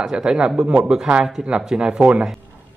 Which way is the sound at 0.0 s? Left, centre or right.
Centre.